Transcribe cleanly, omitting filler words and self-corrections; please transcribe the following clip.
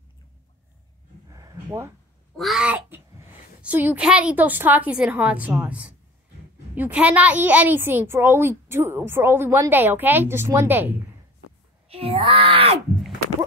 What? What? So you can't eat those Takis and hot sauce. You cannot eat anything for only 1 day, okay? Just 1 day.